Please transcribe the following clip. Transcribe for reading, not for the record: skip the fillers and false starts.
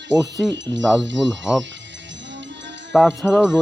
OC Nazmul হক। তাছাড়াও।